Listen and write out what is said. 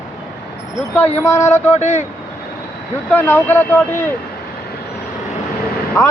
యుద్ధ విమానాలతోటి, యుద్ధ నౌకలతోటి.